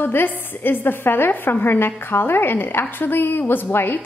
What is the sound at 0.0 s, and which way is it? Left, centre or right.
A woman's voice, left.